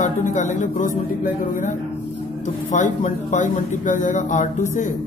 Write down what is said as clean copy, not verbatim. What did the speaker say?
R2 निकालने के लिए क्रॉस मल्टीप्लाई करोगे ना तो 5 पाई मल्टीप्लाई हो जाएगा R2 से।